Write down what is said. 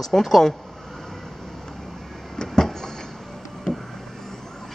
.com.